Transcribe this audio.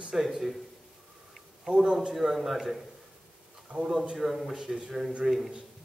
Say to you, hold on to your own magic. Hold on to your own wishes, your own dreams.